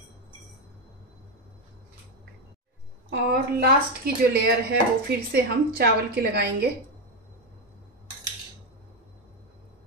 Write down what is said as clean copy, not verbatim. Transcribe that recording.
और लास्ट की जो लेयर है वो फिर से हम चावल की लगाएंगे।